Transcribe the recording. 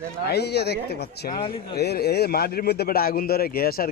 এই যে দেখতে পাচ্ছেন, এই মাটির মধ্যে বেটা আগুন ধরে গ্যাস আর।